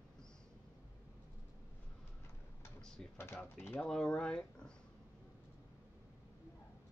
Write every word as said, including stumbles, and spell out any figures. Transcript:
Let's see if I got the yellow right.